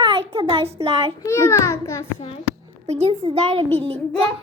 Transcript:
Arkadaşlar. Merhaba arkadaşlar. Bugün sizlerle birlikte.